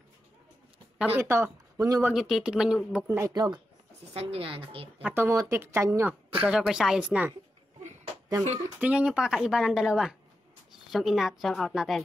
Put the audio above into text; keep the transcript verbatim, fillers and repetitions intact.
Tapos ito, huwag nyo, huwag nyo titikman yung book na itlog. Si saan nyo na nakita? Automatic chan nyo. Ito super science na. Tingnan nyo pakakaiba ng dalawa. Zoom in at zoom out natin.